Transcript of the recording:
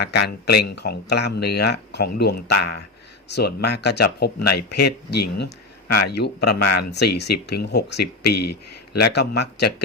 อาการเกร็งของกล้ามเนื้อของดวงตา ส่วนมากก็จะพบในเพศหญิงอายุประมาณ 40-60 ปี และก็มักจะ